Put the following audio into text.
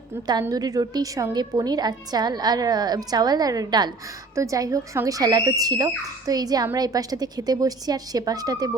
তান্দুরি রুটি, সঙ্গে পনির আর চাল আর চাওয়াল আর ডাল। তো যাই হোক, সঙ্গে স্যালাডও ছিল। তো এই যে আমরা এই পাশটাতে খেতে বসছি আর সে পাশটাতে।